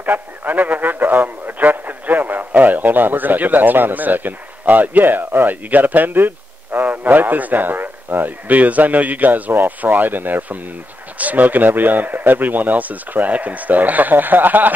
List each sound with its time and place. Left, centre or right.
0.0 s a man's voice: right